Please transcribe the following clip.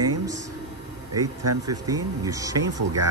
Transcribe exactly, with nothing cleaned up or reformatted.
Games, eight, ten, fifteen. You shameful guy.